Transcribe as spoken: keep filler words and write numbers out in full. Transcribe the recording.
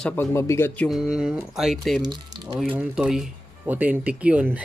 Sa pag mabigat yung item o yung toy, authentic yun.